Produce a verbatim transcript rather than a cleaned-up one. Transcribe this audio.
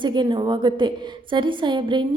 ಮನಸ್ಸಿಗೆ ನೋವಾಗುತ್ತೆ. ಸರಿ ಸಾಹೇಬ್ರೆ.